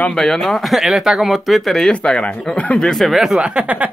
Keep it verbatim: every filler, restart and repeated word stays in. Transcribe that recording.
Hombre, yo no. Él está como Twitter e Instagram. Viceversa.